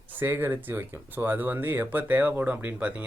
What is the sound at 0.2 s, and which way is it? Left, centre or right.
Speech, right.